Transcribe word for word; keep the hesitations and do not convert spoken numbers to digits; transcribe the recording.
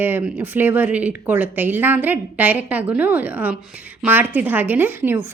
Flavour ಇಟ್ಕೊಳ್ಳುತ್ತೆ. ಇಲ್ಲ ಅಂದರೆ ಡೈರೆಕ್ಟಾಗೂ ಮಾಡ್ತಿದ್ದ ಹಾಗೆಯೇ ನೀವು.